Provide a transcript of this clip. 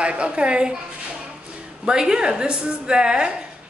Like, okay. But yeah, this is that.